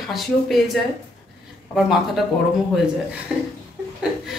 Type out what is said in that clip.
হাসিও পেয়ে যায়, আবার মাথাটা গরমও হয়ে যায়।